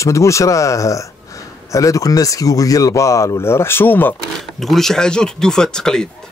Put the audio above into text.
ما تقولش راه على دوك الناس كيقولوا ديال البال ولا راه حشومه تقولوا شي حاجة وتديو فيها التقليد.